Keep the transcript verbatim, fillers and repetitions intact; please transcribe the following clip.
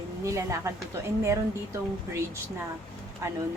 Nilalakad ko to. And meron ditong bridge na ano.